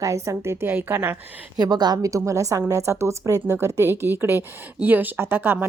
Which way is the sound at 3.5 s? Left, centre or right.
Right.